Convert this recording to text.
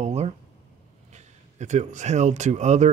If it was held to other